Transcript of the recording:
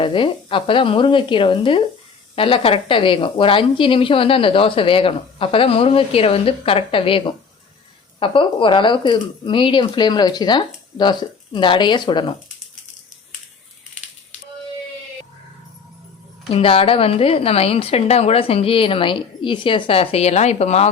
அப்போ தான் முருங்கைக்கீரை வந்து நல்லா கரெக்டாக வேகும். ஒரு 5 நிமிஷம் வந்து அந்த தோசை வேகணும். அப்போ தான் முருங்கைக்கீரை வந்து கரெக்டாக வேகும். அப்போது ஓரளவுக்கு மீடியம் ஃப்ளேமில் வச்சு தான் தோசை இந்த அடையை சுடணும். இந்த அடை வந்து நம்ம இன்ஸ்டண்ட்டாக கூட செஞ்சு நம்ம ஈஸியாக செய்யலாம். இப்போ மாவு.